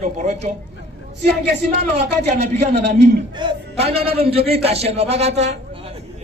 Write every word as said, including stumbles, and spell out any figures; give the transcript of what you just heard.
Porocho. Si angesimama wakati anapigana na mimi. Kana nato mjoke itashe no bagata.